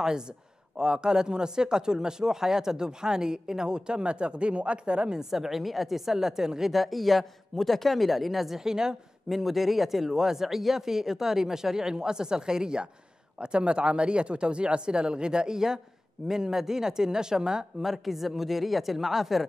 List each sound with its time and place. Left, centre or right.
0.7 s speech: right
5.3 s speech: centre
6.7 s speech: centre
8.5 s speech: centre
9.3 s speech: centre; by 12.8 s right
13.4 s speech: right
17.8 s speech: centre